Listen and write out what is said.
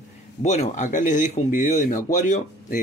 Bueno, acá les dejo un video de mi acuario.